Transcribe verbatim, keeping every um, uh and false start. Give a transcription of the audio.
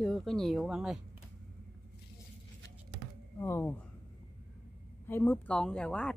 Chưa có nhiều bạn ơi. Ồ, thấy mướp con ra quá.